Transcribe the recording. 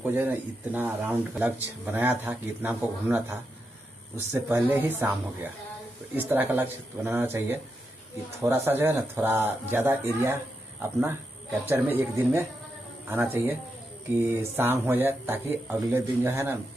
को जो है ना इतना राउंड लक्ष्य बनाया था कि इतना हमको घूमना था, उससे पहले ही शाम हो गया। तो इस तरह का लक्ष्य बनाना चाहिए कि थोड़ा सा जो है ना थोड़ा ज़्यादा एरिया अपना कैप्चर में एक दिन में आना चाहिए कि शाम हो जाए, ताकि अगले दिन जो है ना।